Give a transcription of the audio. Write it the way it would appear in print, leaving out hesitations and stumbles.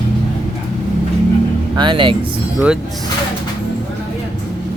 Annex, goods.